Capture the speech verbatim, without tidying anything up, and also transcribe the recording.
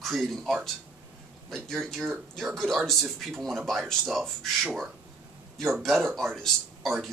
Creating art. Right? You're, you're, you're a good artist if people want to buy your stuff, sure. You're a better artist, arguably.